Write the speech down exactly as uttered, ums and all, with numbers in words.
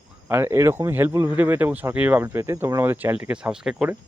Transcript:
আর এরকমই helpful video পেতে এবং সরকারি আপডেট পেতে তোমরা আমাদের চ্যানেলটিকে সাবস্ক্রাইব করে।